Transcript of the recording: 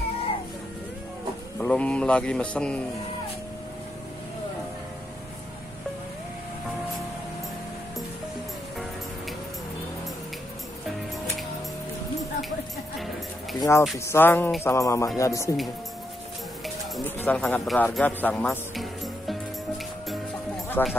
Belum lagi mesen. Tinggal pisang sama mamanya di sini. Ini pisang sangat berharga, pisang emas. Pisang.